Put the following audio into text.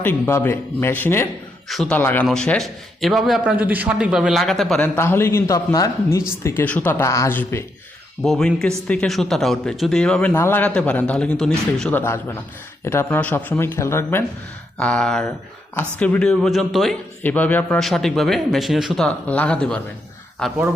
সঠিকভাবে মেশিনের সুতা লাগানো শেষ। এভাবে আপনারা যদি সঠিকভাবে লাগাতে পারেন তাহলেই কিন্তু আপনার নিচ থেকে সুতাটা আসবে, ববিন কেস থেকে সুতাটা উঠবে। যদি এভাবে না লাগাতে পারেন তাহলে কিন্তু নিচ থেকে সুতাটা আসবে না। এটা আপনারা সবসময় খেয়াল রাখবেন। আর আজকের ভিডিও পর্যন্তই। এভাবে আপনারা সঠিকভাবে মেশিনের সুতা লাগাতে পারবেন। আর পরবর্তী।